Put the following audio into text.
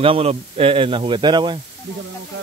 Pongámoslo en la juguetera, pues.